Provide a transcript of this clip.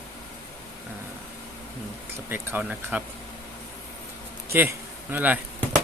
สเปคเขานะครับ โอเค ไม่เป็นไร